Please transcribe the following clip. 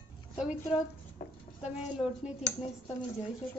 તો મિત્રો, તમે લોટની થિકનેસ તમે જોઈ શકો.